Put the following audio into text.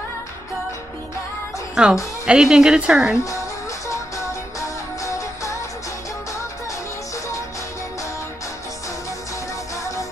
Oh, Eddie didn't get a turn.